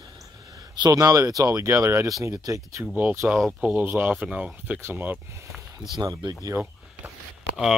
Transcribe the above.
So now that it's all together, I just need to take the two bolts out, pull those off, and I'll fix them up. It's not a big deal.